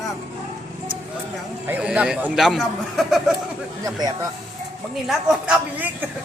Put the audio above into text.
ไอ้องค์ดำ องค์ดำ เนี่ยแปดเนาะ บางนี่นักองค์ดำอีก